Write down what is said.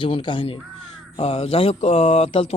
জীবন কাহিনী। যাই হোক, তাহলে।